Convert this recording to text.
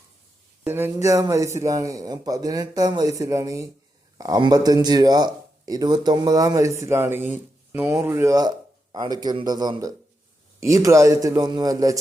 15-ാം വയസ്സിലാണെങ്കിൽ, 18-ാം വയസ്സിലാണെങ്കിൽ 55 രൂപ, 29-ാം വയസ്സിലാണെങ്കിൽ 100 രൂപ അടയ്ക്കേണ്ടതുണ്ട്. ഈ പ്രായത്തിലൊന്നുമല്ല.